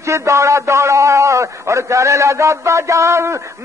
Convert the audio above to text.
दौड़ा दौड़ा और कहने लगा, अब्बा जान।